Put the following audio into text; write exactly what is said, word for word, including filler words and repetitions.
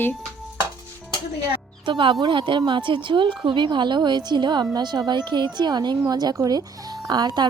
তো বাবুর হাতের মাছের ঝোল খুবই ভালো হয়েছিল, আমরা সবাই খেয়েছি অনেক মজা করে। আর তার।